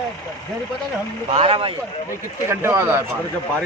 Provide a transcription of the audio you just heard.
12 बजे। नहीं, कितने घंटे बाद आया पानी? जब बारिश।